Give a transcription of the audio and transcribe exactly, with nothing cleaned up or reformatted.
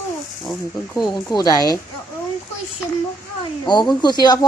โอ้คุณครูคุณครูใด คุณครูชิมพร โอ้คุณครูศิวพ